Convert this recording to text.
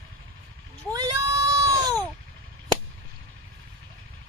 Blue.